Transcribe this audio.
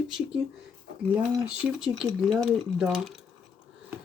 Щипчики для льда.